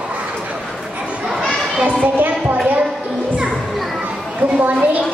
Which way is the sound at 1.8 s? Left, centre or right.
Right.